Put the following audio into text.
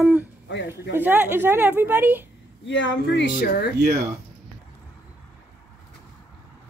Oh yeah, I forgot. Is that everybody? Yeah, I'm pretty sure. Yeah.